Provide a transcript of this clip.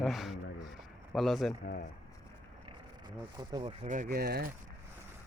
ভালো আছেন? হ্যাঁ, কত বছর আগে।